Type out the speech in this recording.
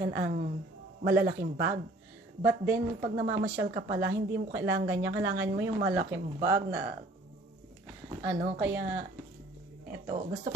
Ang malalaking bag. But then, pag namamasyal ka pala, hindi mo kailangan ganyan. Kailangan mo yung malaking bag na, ano, kaya, eto, gusto